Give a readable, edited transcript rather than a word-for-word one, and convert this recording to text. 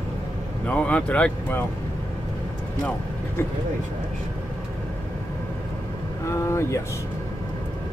No, not that I, well, no. Do you have any trash? Yes.